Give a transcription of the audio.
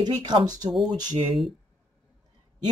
If he comes towards you, you